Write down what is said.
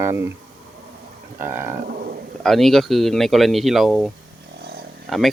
ณ อันนี้ก็คือในกรณีที่เรา ไม่